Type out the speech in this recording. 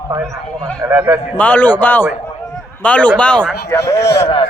เบาลูกเบา เบาลูกเบา เสียเด้อนะครับ